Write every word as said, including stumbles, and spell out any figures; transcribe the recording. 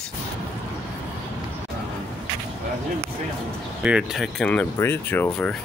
We're taking the bridge over.